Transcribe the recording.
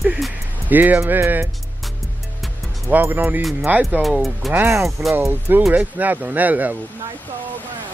Yeah, man. Walking on these nice old ground floors too. They snapped on that level. Nice old ground.